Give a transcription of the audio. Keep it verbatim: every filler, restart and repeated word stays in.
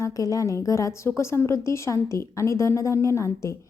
केल्याने घरात सुखसमृद्धी, शांती आणि धनधान्य नांदते.